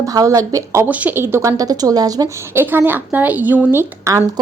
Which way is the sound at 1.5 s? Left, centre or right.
Right.